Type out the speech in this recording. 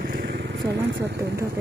Txhua leej txhua tus nrog peb.